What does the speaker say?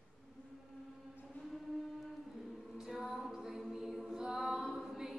Don't blame me, love me.